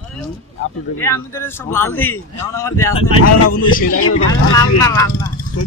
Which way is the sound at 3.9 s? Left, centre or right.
Left.